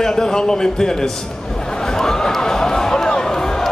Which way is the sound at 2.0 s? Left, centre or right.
Centre.